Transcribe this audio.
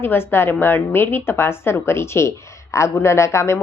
દિવસના રિમાન્ડ મેળવી તપાસ શરૂ કરી છે. આ ગુનાના કામે.